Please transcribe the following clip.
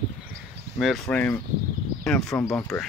Mid frame and front bumper.